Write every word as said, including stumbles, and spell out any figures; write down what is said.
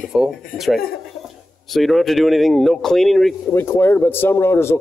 That's right. So you don't have to do anything, no cleaning re- required, but some routers will